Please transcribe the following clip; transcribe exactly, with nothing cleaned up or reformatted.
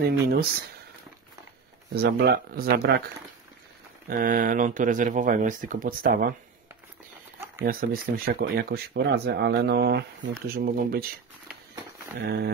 Minus za, za brak e, lądu rezerwowego, jest tylko podstawa. Ja sobie z tym się jako, jakoś poradzę, ale no niektórzy mogą być e,